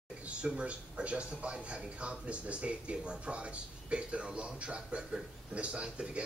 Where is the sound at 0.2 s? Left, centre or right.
Right.